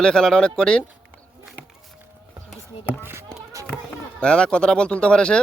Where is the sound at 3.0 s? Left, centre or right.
Right.